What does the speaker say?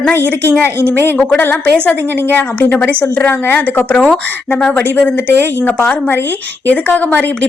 தான் இருக்கீங்க, இனிமே எங்க கூட எல்லாம் பேசாதீங்க நீங்க அப்படின்ற மாதிரி சொல்றாங்க. அதுக்கப்புறம் நம்ம வடிவு இருந்துட்டு இங்க பாரு மாதிரி, எதுக்காக மாதிரி இப்படி